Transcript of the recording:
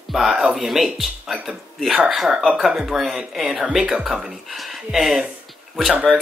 by LVMH, like her upcoming brand and her makeup company, and which I'm very